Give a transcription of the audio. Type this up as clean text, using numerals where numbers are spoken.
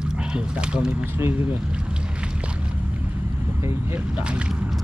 Dak kau ni mas ni gitu. Pakai he tak.